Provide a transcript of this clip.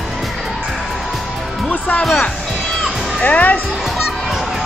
مو سامع. ايش؟